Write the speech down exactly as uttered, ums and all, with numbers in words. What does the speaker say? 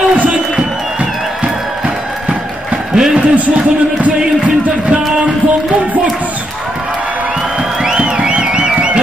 Elsen. En tenslotte nummer tweeëntwintig, Daan van Montfort.